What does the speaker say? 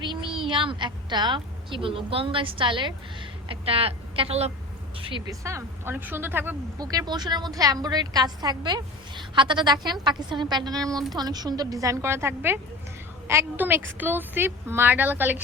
Premium একটা, কি বলবো, গঙ্গা স্টাইলের একটা catalogue three piece. হ্যাঁ, অনেক সুন্দর থাকবে। বুকের পোর্শনের মধ্যে এমব্রয়ডারি কাজ থাকবে। হাতাটা দেখেন, পাকিস্তানি প্যাটার্নের মধ্যে অনেক সুন্দর ডিজাইন করা থাকবে। একদম এক্সক্লুসিভ মার্ডাল কালেকশন।